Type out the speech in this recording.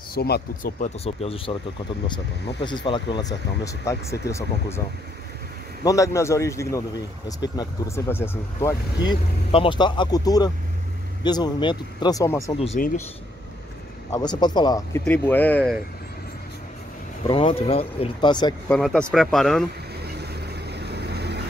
Sou matuto, sou poeta, sou peão, história que eu conto do meu sertão. Não preciso falar que eu sou sertão, meu sotaque, você tira sua conclusão. Não nego minhas origens, digo não vim. Respeito minha cultura, sempre vai ser assim. Tô aqui para mostrar a cultura, desenvolvimento, transformação dos índios. Agora você pode falar que tribo é. Pronto, já, ele tá se preparando.